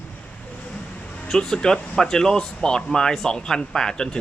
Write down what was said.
ชุดสเกิร์ต Pajero Sport Mile 2008 จนถึง